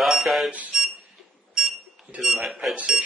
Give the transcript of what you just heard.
Barcodes into the notepad section.